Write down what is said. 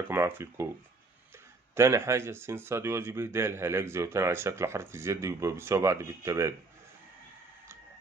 معاه في القوس. تاني حاجة س ص يوازي ب د، هلاقي زاويتين على شكل حرف Z يبقى بيساوي بعض بالتبادل.